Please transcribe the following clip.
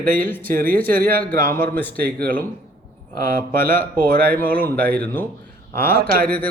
ഇടയിൽ ചെറിയ ചെറിയ ഗ്രാമർ മിസ്റ്റേക്കുകളും പല പോരായ്മകളും ഉണ്ടായിരുന്നു. ആ കാര്യത്തെ.